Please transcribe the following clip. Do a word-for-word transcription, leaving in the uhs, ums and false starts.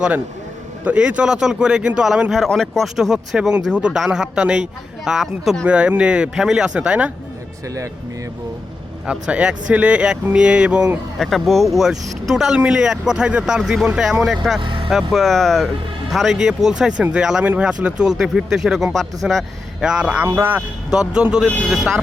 করেন। তো এই চলাচল করে কিন্তু আলামিন ভাইয়ের অনেক কষ্ট হচ্ছে এবং যেহেতু ডান হাতটা নেই, আহ, আপনি তো আহ, এমনি ফ্যামিলি আছে তাই না? এক ছেলে এক মেয়ে বউ। আচ্ছা, এক ছেলে এক মেয়ে এবং একটা বউ, টোটাল মিলে এক কথায় যে তার জীবনটা এমন একটা আহ, ব- ধারে গিয়ে পৌঁছাইছেন যে আলামিন ভাই আসলে চলতে ফিরতে সেরকম পারতেছে না। আর আমরা দশজন যদি তার।